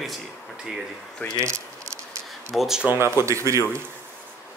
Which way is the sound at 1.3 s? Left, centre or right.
Right.